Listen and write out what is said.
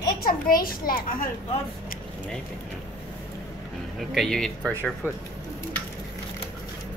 It's a bracelet. Maybe. Okay, you eat first your food.